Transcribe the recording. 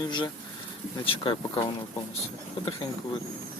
Вже не чекай, поки воно повністю. Потихеньку вирівнюй.